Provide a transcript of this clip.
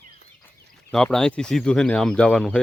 તો આપણે અહીંથી સીધું છે ને આમ જવાનું છે.